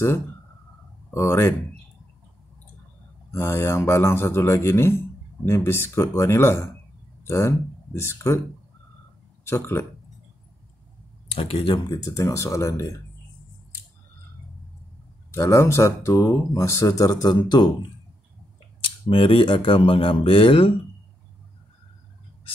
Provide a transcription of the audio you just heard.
Oren. Yang balang satu lagi ni, ni biskut vanila dan biskut coklat. Okey, jom kita tengok soalan dia. Dalam satu masa tertentu, Mary akan mengambil